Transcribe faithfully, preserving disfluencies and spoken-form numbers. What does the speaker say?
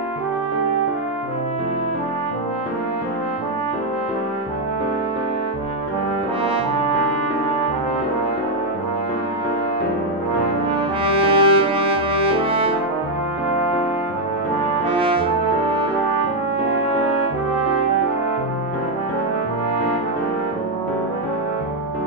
(no speech)